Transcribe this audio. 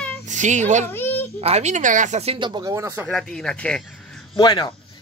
Sí, vos. A mí no me hagas acento porque vos no sos latina, che. Bueno.